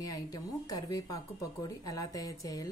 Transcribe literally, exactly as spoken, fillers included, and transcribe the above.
Item కరివేపాకు పకోడీ ఎలా తయారు చేయాలో.